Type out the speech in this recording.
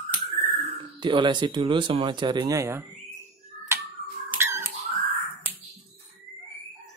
Diolesi dulu semua jarinya ya.